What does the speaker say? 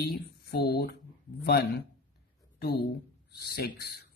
4 1 2 6.